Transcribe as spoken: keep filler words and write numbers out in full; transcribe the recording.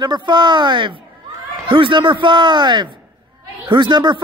Number five. Who's number five? Who's number five?